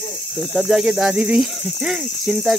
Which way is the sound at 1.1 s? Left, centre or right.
Right.